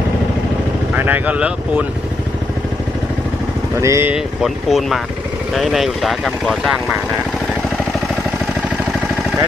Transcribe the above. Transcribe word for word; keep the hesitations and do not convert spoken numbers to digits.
ภายในก็เลอะปูน ตอนนี้ขนปูนมาใช้ในอุตสาหกรรมก่อสร้างมานะ ใช้